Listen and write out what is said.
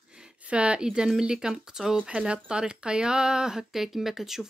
فإذا ملي كنقطعوا بحال هاد الطريقة يا هكا كما كتشوفوا.